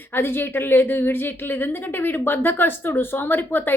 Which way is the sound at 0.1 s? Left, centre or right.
Left.